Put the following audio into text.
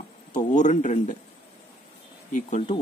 இப்போ 1 2 2 equal to.